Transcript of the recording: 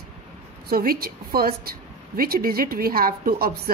So which digit we have to observe?